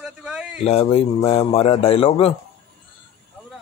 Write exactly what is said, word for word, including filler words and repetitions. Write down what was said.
ले भाई, मैं मारा डायलॉग।